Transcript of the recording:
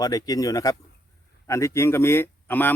อได้กินอยู่นะครับ อันที่จริงก็มีเอามา